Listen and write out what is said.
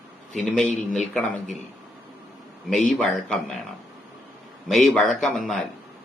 സിനിമയിൽ നിൽക്കണമെങ്കിൽ മെയ് വഴക്കം വേണം. മെയ് വഴക്കമെന്നാൽ